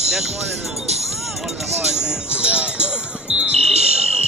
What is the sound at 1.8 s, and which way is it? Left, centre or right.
Basketball bounce, right.